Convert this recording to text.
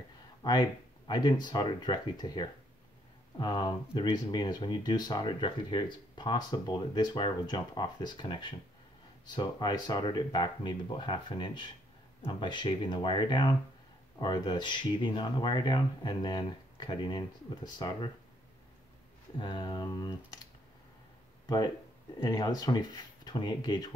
I didn't solder it directly to here. The reason being is when you do solder it directly to here, it's possible that this wire will jump off this connection. So I soldered it back maybe about half an inch by shaving the wire down, or the sheathing on the wire down, and then cutting in with a solder. But anyhow, this 28 gauge